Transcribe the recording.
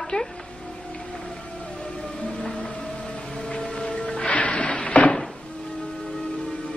Doctor?